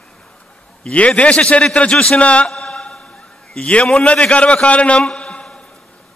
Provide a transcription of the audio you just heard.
ఏ దేశ చరిత్ర చూసినా ఏమున్నది గర్వకారణం?